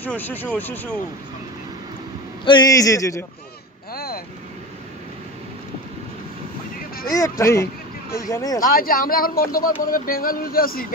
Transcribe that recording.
শিশু শিশু শিশু। এই যে যে যে। হ্যাঁ। এই একটা এইখানে। না, যে আমরা এখন বর্তমান মনে করেন বেঙ্গালুরুতে আছি।